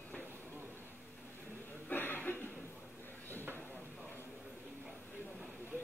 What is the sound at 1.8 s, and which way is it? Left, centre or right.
Chuckle, left.